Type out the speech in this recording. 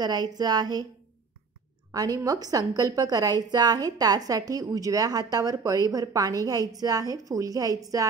करायचं आहे आणि मग संकल्प करायचा आहे. त्यासाठी उजव्या हातावर पळीभर पाणी घ्यायचं आहे, फूल घ्यायचं.